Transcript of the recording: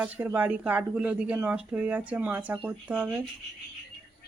আজকের বাড়ি কাঠগুলো ওদিকে নষ্ট হয়ে যাচ্ছে, মাচা করতে হবে।